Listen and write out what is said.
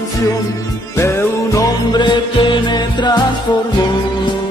De un hombre que me transformó.